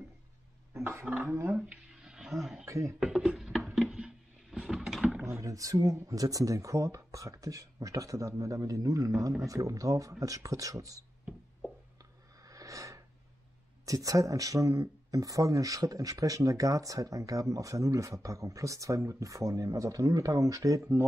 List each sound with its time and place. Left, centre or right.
0.7 s speech: right
2.0 s roaring cats: centre
2.3 s speech: centre
2.6 s speech: right
3.0 s a sound: centre
5.2 s speech: right
12.4 s a sound: right
13.8 s speech: right